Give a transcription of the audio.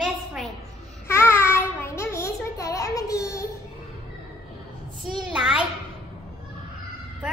Best friend. Hi, my name is Mutiara Emily. She like.